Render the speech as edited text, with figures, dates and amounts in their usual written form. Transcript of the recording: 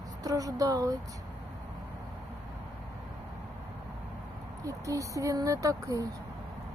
Страждалець. Якийсь він не такий.